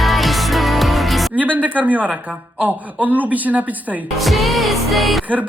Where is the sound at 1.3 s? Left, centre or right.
Right.